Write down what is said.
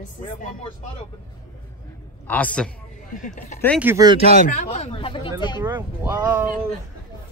We have one more spot open. Awesome. Thank you for your time. No problem. Have a good day. Look around. Wow.